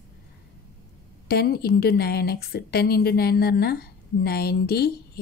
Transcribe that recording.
10 into 9x, 10 into 9 എന്ന് പറഞ്ഞാൽ 90.